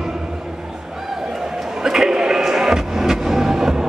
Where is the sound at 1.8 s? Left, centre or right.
Centre.